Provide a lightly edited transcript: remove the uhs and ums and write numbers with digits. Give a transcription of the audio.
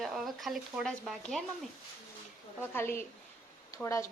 હવે ખાલી થોડા જ બાકી હે મમ્મી, હવે ખાલી થોડા જ.